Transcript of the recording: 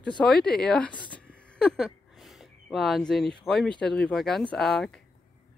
Das heute erst. Wahnsinn, ich freue mich darüber ganz arg.